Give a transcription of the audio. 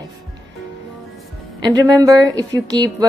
And remember, if you keep